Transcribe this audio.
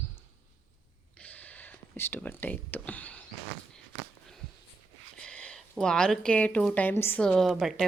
ಇಷ್ಟು ಬಟ್ಟೆ ಇತ್ತು. ವಾರಕ್ಕೆ 2 ಟೈಮ್ಸ್ ಬಟ್ಟೆ.